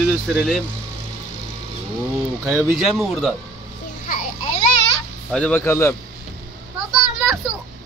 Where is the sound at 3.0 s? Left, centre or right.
Centre.